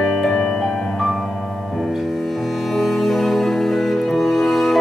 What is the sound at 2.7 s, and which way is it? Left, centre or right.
Music, centre.